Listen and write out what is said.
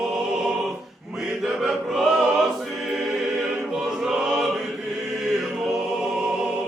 Ми тебе просим, Божа дитино.